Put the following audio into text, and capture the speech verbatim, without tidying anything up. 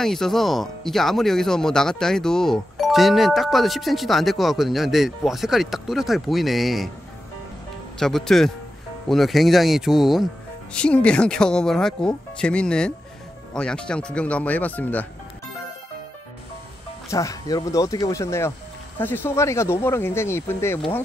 있어서 이게 아무리 여기서 뭐 나갔다 해도 쟤는 딱 봐도 십 센티미터도 안 될 것 같거든요. 근데 와, 색깔이 딱 또렷하게 보이네. 자, 무튼 오늘 굉장히 좋은 신비한 경험을 하고 재밌는 어, 양식장 구경도 한번 해봤습니다. 자, 여러분들 어떻게 보셨나요? 사실 쏘가리가 노멀은 굉장히 이쁜데 뭐.